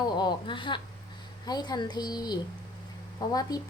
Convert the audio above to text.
ออกนะฮะ ให้ทันที เพราะว่าพี่